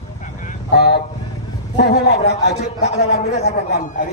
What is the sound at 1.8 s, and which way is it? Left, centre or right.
Speech, left.